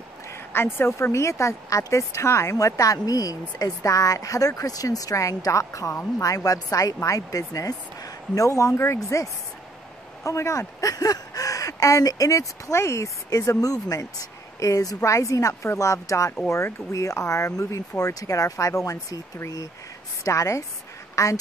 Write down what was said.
And so for me at this time, what that means is that heatherchristianstrang.com, my website, my business, no longer exists. Oh my God. And in its place is a movement, is risingupforlove.org. We are moving forward to get our 501c3 status and